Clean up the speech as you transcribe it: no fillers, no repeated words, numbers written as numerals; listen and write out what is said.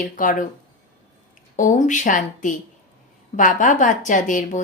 করো। ওম শান্তি। বাবা বাচ্চাদের।